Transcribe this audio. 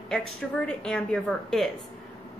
Extroverted ambivert is.